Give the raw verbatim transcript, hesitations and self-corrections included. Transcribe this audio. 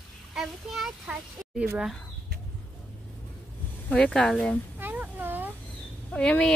Everything I touch. Zebra. What you call them? I don't know. What you mean?